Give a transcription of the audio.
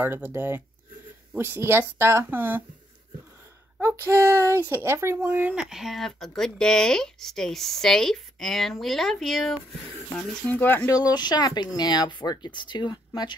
Part of the day. Ooh, siesta, huh? Okay, so everyone have a good day. Stay safe, and we love you. Mommy's going to go out and do a little shopping now before it gets too much.